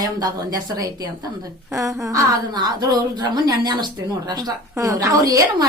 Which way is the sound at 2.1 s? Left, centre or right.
Right.